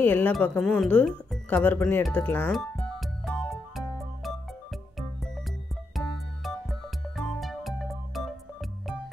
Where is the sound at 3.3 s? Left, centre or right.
Centre.